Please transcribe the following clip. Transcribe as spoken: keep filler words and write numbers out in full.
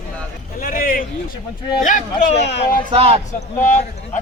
आठशे पंचवीस, आठशे एकावन्न, साठ, सत्तर.